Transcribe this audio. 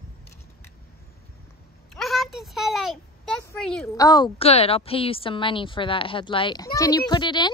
I have this headlight. That's for you. Oh, good. I'll pay you some money for that headlight. No, Can you put it in?